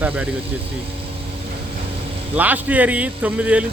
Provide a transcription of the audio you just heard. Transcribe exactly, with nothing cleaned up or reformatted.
బ్యాడిగి వచ్చేసి last year తొమ్మిది వేలు.